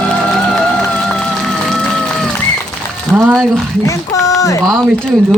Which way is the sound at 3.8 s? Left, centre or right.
Left.